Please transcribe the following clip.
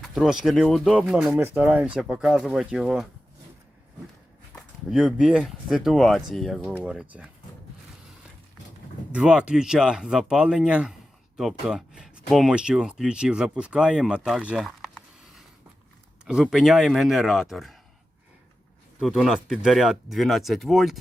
Трошки неудобно, але ми стараємося показувати його в будь-якій ситуації, як говориться. Два ключа запалення, тобто з допомогою ключів запускаємо, а також зупиняємо генератор. Тут у нас підзаряд 12 вольт.